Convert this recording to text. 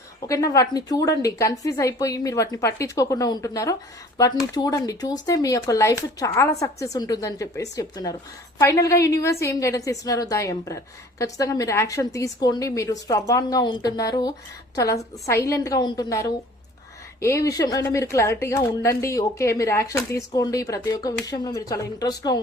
ఓకేనా? వాటిని చూడండి. కన్ఫ్యూజ్ అయిపోయి మీరు వాటిని పట్టించుకోకుండా ఉంటున్నారు. వాటిని చూడండి. చూస్తే మీ యొక్క లైఫ్ చాలా సక్సెస్ ఉంటుందని చెప్పేసి చెప్తున్నారు. ఫైనల్గా యూనివర్స్ ఏం గైడెన్స్ ఇస్తున్నారు? The emperor. ఖచ్చితంగా మీరు యాక్షన్ తీసుకోండి. మీరు స్టబాన్గా ఉంటున్నారు, చాలా సైలెంట్గా ఉంటున్నారు. ఏ విషయంలో మీరు క్లారిటీగా ఉండండి. ఓకే, మీరు యాక్షన్ తీసుకోండి. ప్రతి ఒక్క విషయంలో మీరు చాలా ఇంట్రెస్ట్గా.